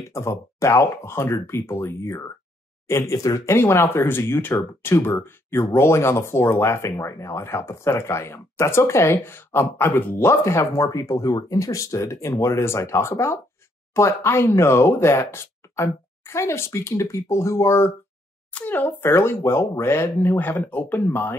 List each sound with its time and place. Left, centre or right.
0.1 s speech: left
3.2 s speech: left
18.5 s speech: left